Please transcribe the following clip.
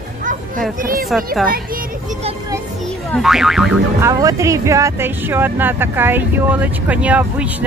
Какая красота. Вы не поверите, как красиво. А вот, ребята, еще одна такая елочка необычная.